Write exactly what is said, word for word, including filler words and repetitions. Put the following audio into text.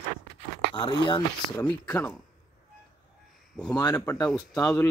അറിയാൻ ശ്രമിക്കണം. ബഹുമാനപ്പെട്ട ഉസ്താദുൽ